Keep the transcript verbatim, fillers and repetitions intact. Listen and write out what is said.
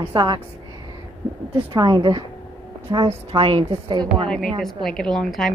My socks. Just trying to, just trying to stay warm. I made this blanket a long time.